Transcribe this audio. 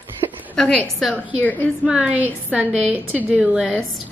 Okay, so here is my Sunday to-do list.